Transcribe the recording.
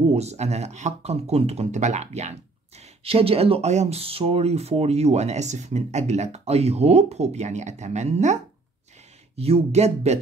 Was، أنا حقا كنت بلعب يعني. شاجي قال له I am sorry for you، أنا آسف من أجلك. I hope، hope يعني أتمنى، you get better.